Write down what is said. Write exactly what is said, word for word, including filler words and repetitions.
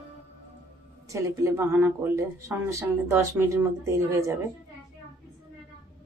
ছেলেপিলে বাহানা করলে সঙ্গে সঙ্গে দশ মিনিটের মধ্যে তৈরি হয়ে যাবে।